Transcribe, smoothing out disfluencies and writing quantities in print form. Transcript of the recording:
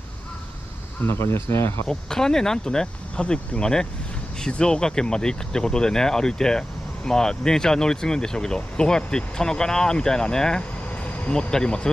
こんな感じですね。こっからね、なんとね、和樹くんがね、静岡県まで行くってことでね、歩いて、まあ電車乗り継ぐんでしょうけど、どうやって行ったのかなみたいなね、思ったりもする。